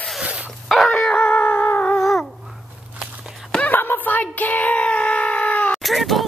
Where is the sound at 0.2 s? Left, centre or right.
Centre.